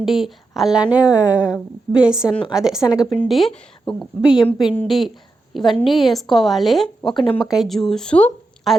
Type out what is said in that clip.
అలానే బేసన్ అదే శనగపిండి, బియ్యం పిండి ఇవన్నీ వేసుకోవాలి. ఒక నిమ్మకాయ జ్యూసు.